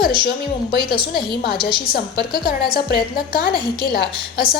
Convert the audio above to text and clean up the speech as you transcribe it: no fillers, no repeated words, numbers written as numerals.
वर्ष मी मुंबईत असूनही माझ्याशी संपर्क करण्याचा प्रयत्न का नाही केला, असा.